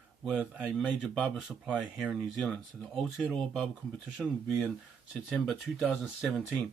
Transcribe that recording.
with a major barber supplier here in New Zealand. So the Aotearoa Barber Competition will be in September 2017.